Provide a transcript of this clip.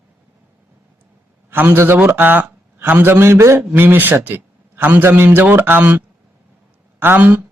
হামজা জবর আ, হামজা মিলবে মিমের সাথে, হামজা মিম জবর আম, আম।